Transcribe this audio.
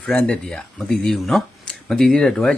Friend တွေကမသိသေးဘူးနော်။မသိသေးတဲ့အတွက်။